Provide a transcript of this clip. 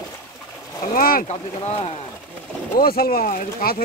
সালমান, ও সালমান, একটু কাত।